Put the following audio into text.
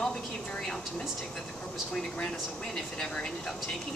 All became very optimistic that the court was going to grant us a win if it ever ended up taking.